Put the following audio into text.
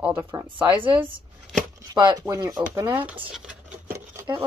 All different sizes. But when you open it, it